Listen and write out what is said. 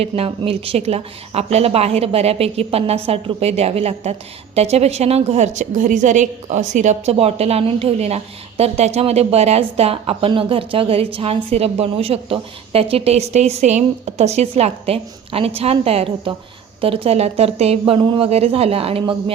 ना मिल्कशेकला आपल्याला बाहेर बऱ्यापैकी 50-60 रुपये द्यावे लागतात. त्याच्यापेक्षा ना घरी जर एक सिरपचं बॉटल आणून ठेवली ना, तर त्याच्यामध्ये बऱ्याचदा आपण घरच्या घरी छान सिरप बनवू शकतो. त्याची टेस्टही सेम तशीच लागते आणि छान तयार होतं. तर चला, तर ते बनवून वगैरे झालं आणि मग मी.